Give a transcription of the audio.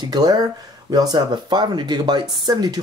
Glare. We also have a 500 gigabyte 72.